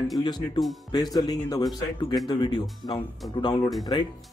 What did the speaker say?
You just need to paste the link in the website to get the video down, to download it, right?